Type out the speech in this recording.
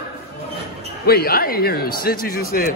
Wait, I ain't hearing the shit you just said.